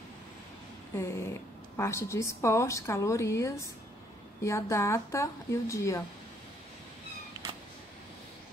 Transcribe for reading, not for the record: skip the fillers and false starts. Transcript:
Parte de esporte, calorias e a data e o dia.